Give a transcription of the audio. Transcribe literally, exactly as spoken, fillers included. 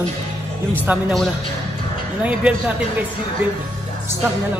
Yung stamina mo na. Yun lang i-build natin guys, yung i-build. Stamina lang.